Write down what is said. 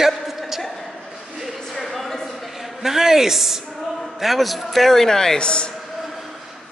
Nice. That was very nice.